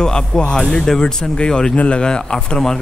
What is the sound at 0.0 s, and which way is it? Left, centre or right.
Speech, centre.